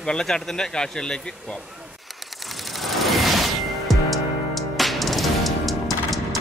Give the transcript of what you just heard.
വെള്ളച്ചാട്ടത്തിന്റെ കാഴ്ചകളിലേക്ക് പോകാം.